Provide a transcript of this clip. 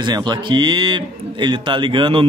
Exemplo, aqui ele está ligando.